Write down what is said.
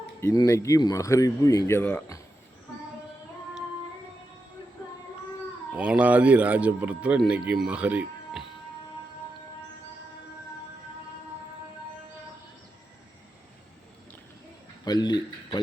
இன்னைக்கு மகரிபு இங்கே தான். வானாதி ராஜபுரத்தில் இன்னைக்கு மகரிப். பள்ளி.